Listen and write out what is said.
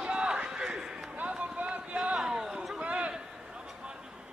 Bravo, guardia!